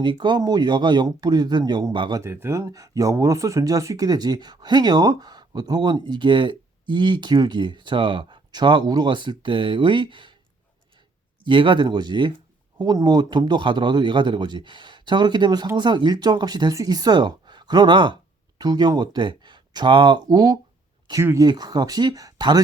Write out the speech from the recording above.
뭐 얘가 0뿔이 되든 0마가 되든 0으로서 존재할 수 있게 되지. 행여 혹은 이게 이 기울기, 자, 좌우로 갔을 때의 얘가 되는 거지. 혹은 뭐 좀 더 가더라도 얘가 되는 거지. 자, 그렇게 되면서 항상 일정 값이 될 수 있어요. 그러나 두 경우 어때? 좌우 기울기의 그 값이 다르지.